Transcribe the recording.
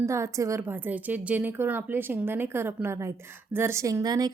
आचेवर भाजायचे, जेणेकरून आपले शेंगदाणे करपणार नाहीत. जर शेंगदाणे